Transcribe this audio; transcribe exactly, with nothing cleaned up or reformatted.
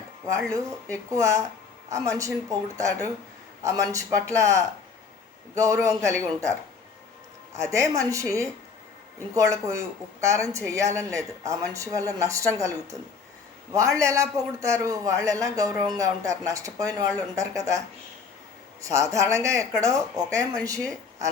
వాళ్ళు ఎక్కువ ఆ మనిషిని పొగుడుతారు, ఆ మనిషి పట్ల గౌరవం కలిగి ఉంటారు. అదే మనిషి ఇంకోళ్ళకు ఉపకారం చెయ్యాలని లేదు, ఆ మనిషి వల్ల నష్టం కలుగుతుంది. వాళ్ళు ఎలా పొగుడుతారు, వాళ్ళు ఎలా గౌరవంగా ఉంటారు? నష్టపోయిన వాళ్ళు ఉండరు కదా. సాధారణంగా ఎక్కడో ఒకే మనిషి.